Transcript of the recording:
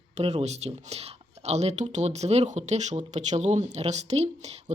Приростів. Але тут от зверху теж от почало рости.